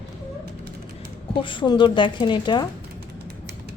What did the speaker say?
খুব সুন্দর দেখেন এটা।